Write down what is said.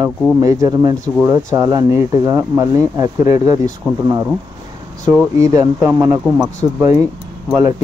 మనకు మెజర్మెంట్స్ కూడా చాలా నీట్గా మళ్ళీ యాక్యురేట్గా తీసుకుంటున్నారు. సో ఇదంతా మనకు మక్సూద్ భాయ్ వాళ్ళ.